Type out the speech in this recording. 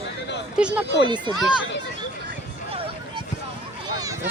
Ти ж на полі сидиш.